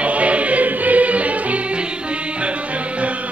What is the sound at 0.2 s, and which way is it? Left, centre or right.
Music, right.